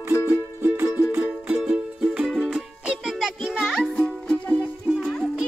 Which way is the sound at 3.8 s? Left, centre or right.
Centre.